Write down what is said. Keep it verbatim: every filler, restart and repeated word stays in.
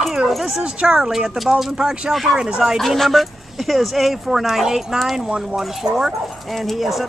You. This is Charlie at the Baldwin Park Shelter, and his I D number is A four nine eight nine one one four, and he is at